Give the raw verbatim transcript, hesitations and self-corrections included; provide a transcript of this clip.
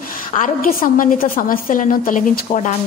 ఆరోగ్య సంబంధిత సమస్యలను తొలగించుకోవడానికి.